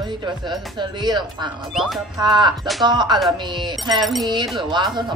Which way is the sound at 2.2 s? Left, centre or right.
Centre.